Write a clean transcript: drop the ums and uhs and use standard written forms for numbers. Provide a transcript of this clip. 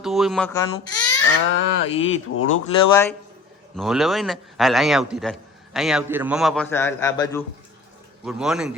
હોય મકાનું. હા, એ થોડુંક લેવાય, નો લેવાય ને. હાલ, અહીંયા આવતી રહે, અહીંયા આવતી રહે મમ્મા પાસે. હાલ આ બાજુ. Good morning.